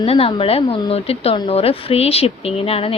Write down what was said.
ഇന്ന് നമ്മൾ 390 ഫ്രീ ഷിപ്പിങ്ങിനാണ്.